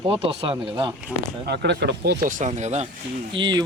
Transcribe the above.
పూత వస్తుంది కదా, అక్కడక్కడ పూత వస్తుంది కదా, ఈ.